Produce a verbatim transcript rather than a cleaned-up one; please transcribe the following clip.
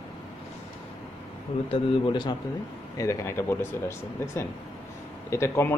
হলুদটা যদি বোর্ডে মাপতে দিই, এই দেখেন একটা বোর্ডে চলে আসছে, দেখছেন? এটা কমন।